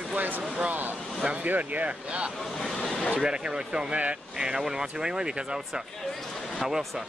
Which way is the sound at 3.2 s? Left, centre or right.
Centre.